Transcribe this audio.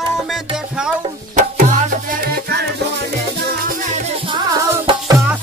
में दिखाऊ। सास तेरे कर धोने गाँव में दिखाऊ। सास।